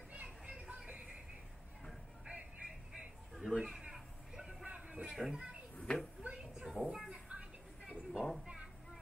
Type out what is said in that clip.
Here we go. First turn. Here we go. Up the hole. With the ball.